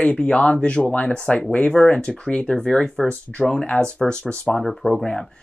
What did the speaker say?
A beyond visual line of sight waiver and to create their very first drone as first responder program.